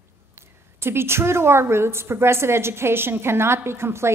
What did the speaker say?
To be true to our roots, progressive education cannot be complacent.